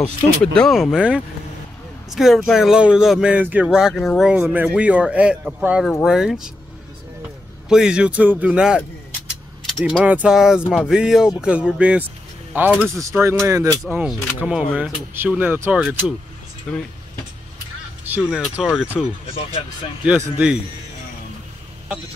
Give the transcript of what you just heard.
Stupid dumb, man. Let's get everything loaded up, man. Let's get rocking and rolling, man. We are at a private range. Please, YouTube, do not demonetize my video because we're being... All this is straight land that's owned. Come on, man. Shooting at a target, too. Let me... Shooting at a target, too. They both have the same. Yes, indeed.